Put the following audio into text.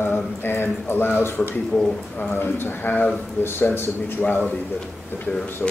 And allows for people to have this sense of mutuality that they're so